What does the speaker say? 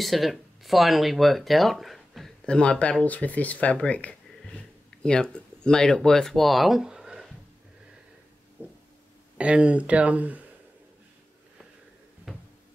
That it finally worked out, that my battles with this fabric, you know, made it worthwhile. And